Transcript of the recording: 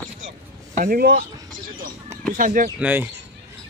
सानैजोंल' बे सानैजों। नै।